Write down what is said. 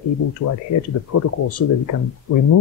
Able to adhere to the protocol so that we can remove.